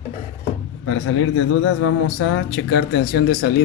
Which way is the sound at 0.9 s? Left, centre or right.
Left.